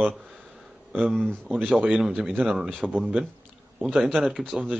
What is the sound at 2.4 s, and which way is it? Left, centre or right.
Speech, centre.